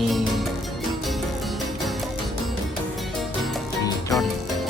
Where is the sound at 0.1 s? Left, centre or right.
Centre.